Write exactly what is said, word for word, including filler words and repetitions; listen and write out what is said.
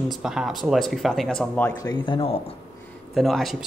Perhaps, although to be fair, I think that's unlikely. They're not. They're not actually.